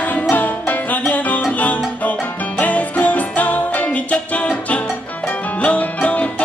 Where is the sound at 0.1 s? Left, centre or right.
Left.